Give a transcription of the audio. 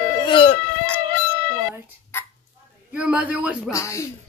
What? Your mother was right.